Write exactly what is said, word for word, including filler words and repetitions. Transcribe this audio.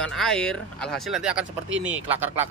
Air, alhasil nanti akan seperti ini, kelakar-kelakar.